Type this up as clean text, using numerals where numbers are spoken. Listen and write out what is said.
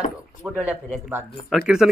गुडले फिरे थे बाप जी। और कृष्ण।